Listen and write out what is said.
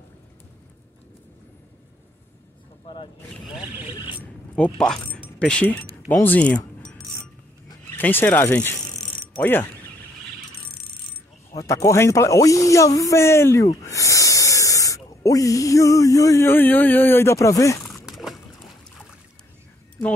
Opa, peixe bonzinho. Quem será, gente? Olha. Ó, tá correndo pra lá. Olha, velho! Oi, oi, oi, oi, oi, oi, oi, dá pra ver?